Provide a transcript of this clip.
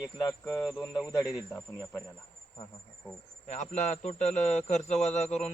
1 लाख 2 ला उधाडी दिलता आपण व्यापाऱ्याला. हा हा हा हो. आपला टोटल खर्च वजा करून.